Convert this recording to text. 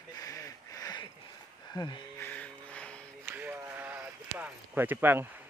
Di Gua Jepang. Gua Jepang.